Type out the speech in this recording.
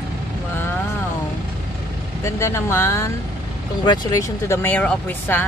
Wow. Ganda naman. Congratulations to the Mayor of Rizal.